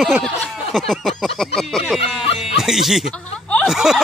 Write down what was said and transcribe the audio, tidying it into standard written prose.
Yeah.